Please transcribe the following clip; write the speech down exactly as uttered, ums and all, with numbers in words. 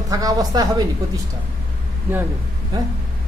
থাকা অবস্থায় হবে নি প্রতিষ্ঠা? না না। হ্যাঁ।